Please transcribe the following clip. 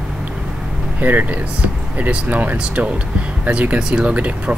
Here it is. It is now installed. As you can see, Logitech Pro.